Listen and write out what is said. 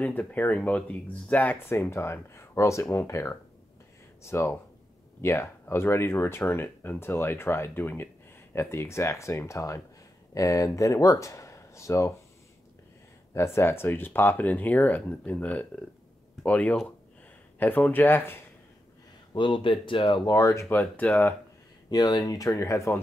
Into pairing mode at the exact same time, or else it won't pair. So yeah, I was ready to return it until I tried doing it at the exact same time, and then it worked. So that's that. So you just pop it in here in the audio headphone jack. A little bit large, but then you turn your headphones.